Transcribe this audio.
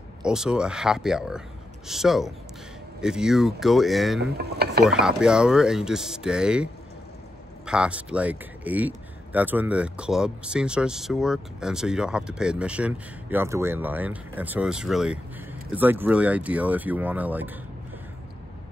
Also a happy hour. So if you go in for happy hour and you just stay past like 8, that's when the club scene starts to work. And so you don't have to pay admission, you don't have to wait in line. And so it's like really ideal if you want to like